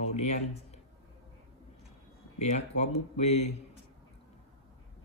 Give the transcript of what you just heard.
Màu đen. Bé có búp bê.